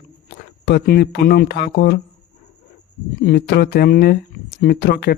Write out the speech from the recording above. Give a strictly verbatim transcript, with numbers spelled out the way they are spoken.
પત્ની પૂનમ ઠાકોર. મિત્રો, તેમને મિત્રો.